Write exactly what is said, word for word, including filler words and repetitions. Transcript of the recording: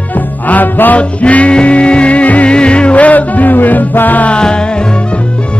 I thought she was doing fine.